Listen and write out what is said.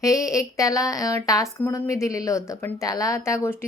हे एक त्याला टास्क म्हणून मी दिलेलं होतं, पण त्याला त्या गोष्टी.